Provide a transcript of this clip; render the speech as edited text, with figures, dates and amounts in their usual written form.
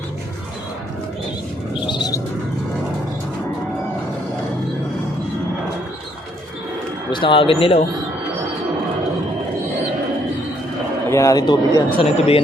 Ubos na agad nila oh. Lagyan natin tubig yan. Saan yung tubig?